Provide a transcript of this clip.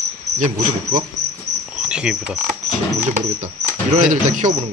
얘 뭐지, morph가? 되게 이쁘다. 그치, 뭔지 모르겠다. 이런 애들 일단 키워보는.